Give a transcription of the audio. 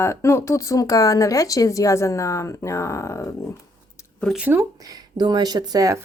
Ну, тут сумка навряд чи зв'язана вручну. Думаю, що це